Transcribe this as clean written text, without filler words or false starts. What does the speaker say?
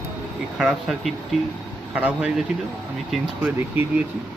এই খারাপ সার্কিটটি খারাপ হয়ে গেছিলো, আমি চেঞ্জ করে দেখিয়ে দিয়েছি।